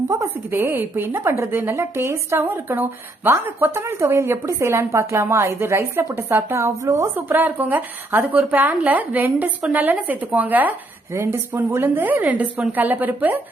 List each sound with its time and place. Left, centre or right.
0.1 s a woman's voice: right
2.4 s a woman's voice: right
3.8 s a woman's voice: right
7.2 s a woman's voice: right
11.1 s a woman's voice: right